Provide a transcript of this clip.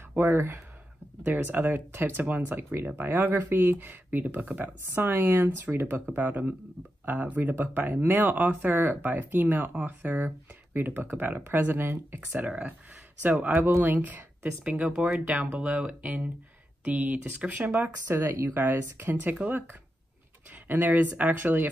Or there's other types of ones like read a biography, read a book about science, read a book about read a book by a male author, by a female author, read a book about a president, etc. So I will link this bingo board down below in the description box so that you guys can take a look. And there is actually a